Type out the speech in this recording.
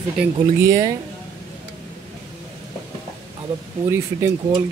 Fitting खुल गई है। अब पूरी फिटिंग खोल।